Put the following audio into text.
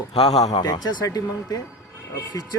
हा हा हा हा त्याच्यासाठी मग ते फीचर.